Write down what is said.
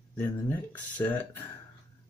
Then the next set.